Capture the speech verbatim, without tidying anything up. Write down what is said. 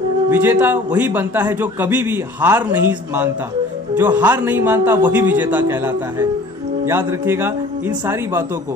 विजेता वही बनता है जो कभी भी हार नहीं मानता। जो हार नहीं मानता वही विजेता कहलाता है। याद रखिएगा इन सारी बातों को।